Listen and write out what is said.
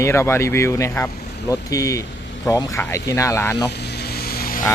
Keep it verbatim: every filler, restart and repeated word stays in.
นี้เรามารีวิวนะครับ รถที่พร้อมขายที่หน้าร้านเนาะ